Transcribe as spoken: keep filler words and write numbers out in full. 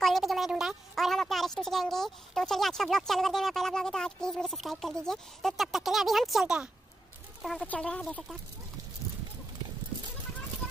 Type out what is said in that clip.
Colony पे जो मैंने ढूंढा है, और हम अपने R x to से जाएंगे। तो चलिए आज का ब्लॉग चालू करते हैं। मेरा पहला ब्लॉग है तो आज प्लीज़ मुझे सब्सक्राइब कर दीजिए। तो तब तक के लिए अभी हम चलते हैं। तो हम कुछ चल रहे हैं, देख सकते हैं।